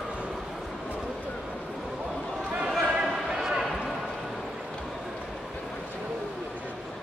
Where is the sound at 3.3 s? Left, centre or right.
Centre.